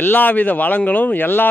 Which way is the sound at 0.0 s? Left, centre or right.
Left.